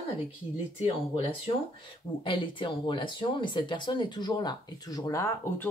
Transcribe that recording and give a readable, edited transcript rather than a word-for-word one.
Avec qui il était en relation, ou elle était en relation, mais cette personne est toujours là, autour.